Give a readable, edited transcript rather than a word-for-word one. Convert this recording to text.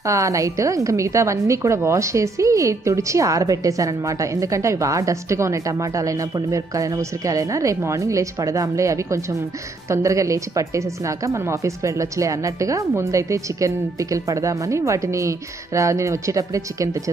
Night. ఇంకా మిగతావన్నీ కూడా వాష్ చేసి తుడిచి ఆరబెట్టేశాను అనమాట. ఎందుకంటే అవి బాగా డస్ట్గా ఉన్నాయి, టమాటాలైనా పండుమిరపకాయలైనా ఉసిరికాయలైనా. రేపు మార్నింగ్ లేచి పడదాంలే, అవి కొంచెం తొందరగా లేచి పట్టేసేసినాక మనం ఆఫీస్కి వెళ్ళొచ్చులే అన్నట్టుగా ముందైతే చికెన్ పికిల్ పడదామని వాటిని నేను వచ్చేటప్పుడే చికెన్ తెచ్చేసాను.